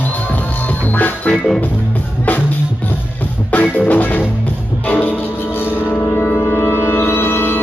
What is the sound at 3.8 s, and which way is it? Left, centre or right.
Music, left.